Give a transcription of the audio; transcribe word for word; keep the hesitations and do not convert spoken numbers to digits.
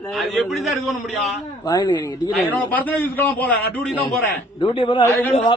அது எப்படி சார் இது பண்ண முடியும்? வாங்கிடுங்க நீங்க டிக்கெட். நான் என்னோட பர்சனல் யூஸ்க்கெல்லாம் போல, நான் டியூட்டி தான் போறேன். டியூட்டி போனா.